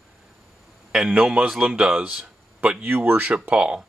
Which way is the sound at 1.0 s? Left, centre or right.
Centre.